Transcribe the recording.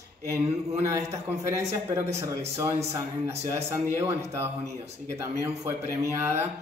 En una de estas conferencias, pero que se realizó en la ciudad de San Diego, en Estados Unidos, y que también fue premiada.